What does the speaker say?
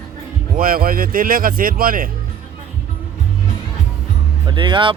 โอ้ย ข้อยจะติดลิขสิทธิ์บ่นี่ สวัสดีครับ